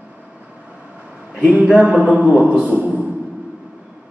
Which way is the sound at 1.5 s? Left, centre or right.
Right.